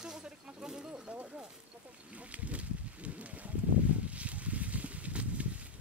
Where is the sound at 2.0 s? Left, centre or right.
Right.